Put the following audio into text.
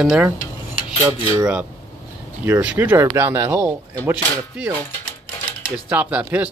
In there, shove your screwdriver down that hole, and what you're going to feel is top of that piston.